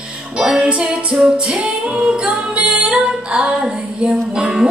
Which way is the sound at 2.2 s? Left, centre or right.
Right.